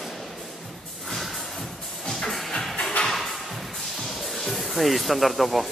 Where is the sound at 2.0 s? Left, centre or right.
Centre.